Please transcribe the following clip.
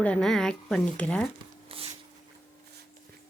நான் ஆட் பண்ணிக்கிறேன்.